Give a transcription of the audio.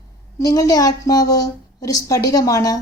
നിങ്ങളുടെ ആത്മാവ് ഒരു സ്ഫടികമാണ്.